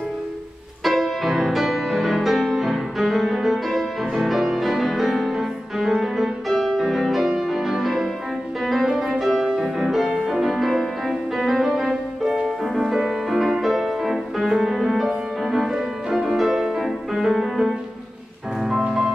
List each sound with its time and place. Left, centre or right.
0.8 s music: centre